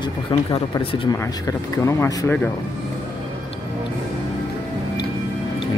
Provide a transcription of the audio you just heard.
Porque eu não quero aparecer de máscara, porque eu não acho legal.